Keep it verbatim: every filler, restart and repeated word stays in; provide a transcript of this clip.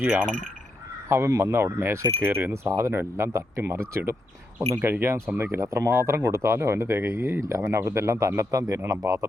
ആണെന്ന് അവൻ വന്ന് അവിടെ മേശ കയറി നിന്ന് സാധനമെല്ലാം തട്ടി മറിച്ചിടും. ഒന്നും കഴിക്കാൻ സമ്മതിക്കില്ല. അത്രമാത്രം കൊടുത്താലും അവന് തികയുകയില്ല. അവൻ അവിടെല്ലാം തന്നെത്താൻ തിന്നണം പാത്രം.